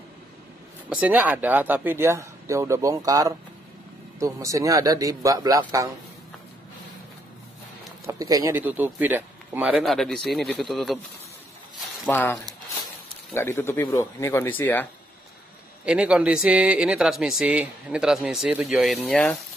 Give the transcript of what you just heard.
Mesinnya ada, tapi dia udah bongkar. Tuh mesinnya ada di bak belakang. Tapi kayaknya ditutupi deh. Kemarin ada di sini ditutup-tutup. Wah, nggak ditutupi bro. Ini kondisi ya. Ini kondisi, ini transmisi. Ini transmisi itu joinnya.